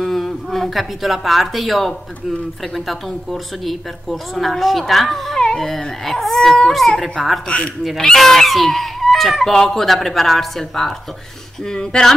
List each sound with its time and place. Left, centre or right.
0.0 s speech: centre
7.4 s speech: left
8.0 s speech: centre